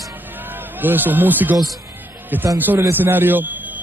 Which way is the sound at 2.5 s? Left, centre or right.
Right.